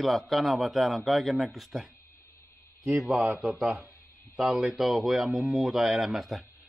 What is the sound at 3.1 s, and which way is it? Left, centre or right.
Speech, right.